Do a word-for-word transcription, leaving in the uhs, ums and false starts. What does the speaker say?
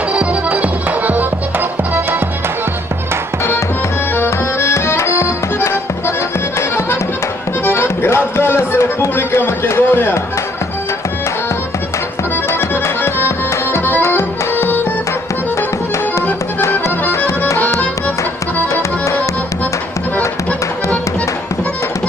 Град Велес, Република Македонија.